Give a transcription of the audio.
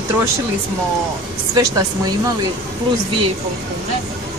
Trošili smo sve šta smo imali plus 2,5 kune.